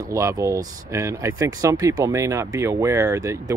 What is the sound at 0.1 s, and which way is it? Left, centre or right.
Speech, centre.